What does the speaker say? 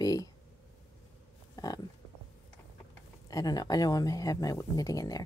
Be, I don't know. I don't want to have my knitting in there.